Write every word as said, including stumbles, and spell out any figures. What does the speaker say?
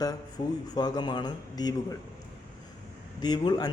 ഭൂവിഭാഗമാണ് ദ്വീപുകൾ. ദ്വീപുകൾ.